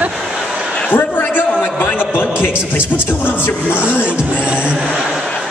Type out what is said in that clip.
Wherever I go, I'm like buying a bundt cake someplace. What's going on with your mind, man?